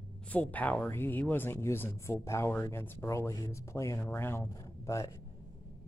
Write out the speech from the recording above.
Full power. He wasn't using full power against Broly. He was playing around, but